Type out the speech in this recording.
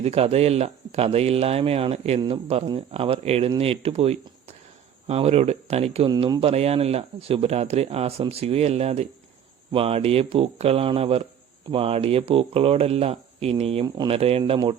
ഇത് കഥയല്ല, കഥയില്ലായ്മയാണ് എന്നും പറഞ്ഞ് അവർ എഴുന്നേറ്റുപോയി. അവരോട് തനിക്കൊന്നും പറയാനില്ല, ശുഭരാത്രി ആശംസിക്കുകയല്ലാതെ. വാടിയ പൂക്കളാണവർ. വാടിയ പൂക്കളോടല്ല, ഇനിയും ഉണരേണ്ട.